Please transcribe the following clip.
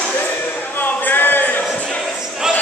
Come on, Gage.